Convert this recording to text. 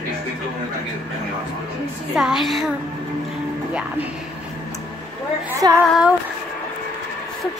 Sad. Yeah. So.